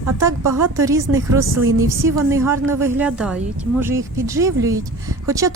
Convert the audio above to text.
А так багато різних рослин, і всі вони гарно виглядають. Може, їх підживлюють, хоча.